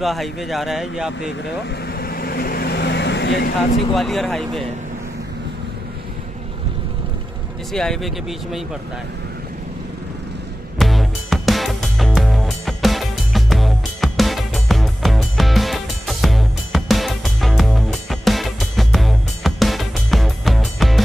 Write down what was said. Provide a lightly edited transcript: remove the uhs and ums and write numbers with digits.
पूरा हाईवे जा रहा है, ये आप देख रहे हो, ये झांसी ग्वालियर हाईवे है, इसी हाईवे के बीच में ही पड़ता है।